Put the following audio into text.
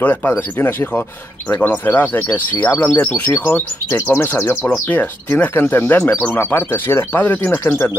Tú eres padre, si tienes hijos, reconocerás de que si hablan de tus hijos, te comes a Dios por los pies. Tienes que entenderme, por una parte. Si eres padre, tienes que entenderme.